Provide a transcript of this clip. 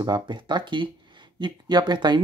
Vai apertar aqui e apertar em